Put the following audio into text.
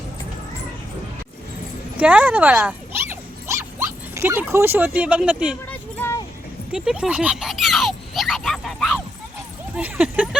काय झालं बाळा? किती खुश होती बघ ना ती, किती खुश होती.